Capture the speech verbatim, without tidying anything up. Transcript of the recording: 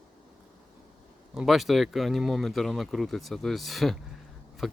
Ну, бачите, як анемометр воно крутиться. Тобто.